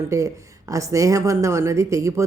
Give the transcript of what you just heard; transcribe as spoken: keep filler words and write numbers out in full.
అంటే ఆ స్నేహబంధం అన్నది తెగిపోతుంది.